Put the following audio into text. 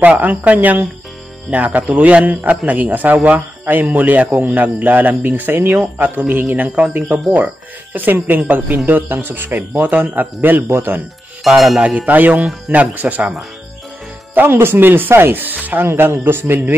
Pa ang kanyang nakatuluyan at naging asawa ay muli akong naglalambing sa inyo at humihingi ng kaunting pabor sa simpleng pagpindot ng subscribe button at bell button para lagi tayong nagsasama. Taong 2006 hanggang 2009.